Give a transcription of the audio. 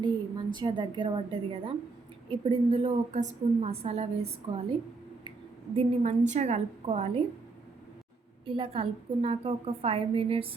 మంచిగా దగ్గర పడ్డది కదా. ఇప్పుడు ఇందులో ఒక స్పూన్ మసాలా వేసుకోవాలి. దీన్ని మంచిగా కలుపుకోవాలి. ఇలా కలుపుకున్నాక ఒక 5 మినిట్స్.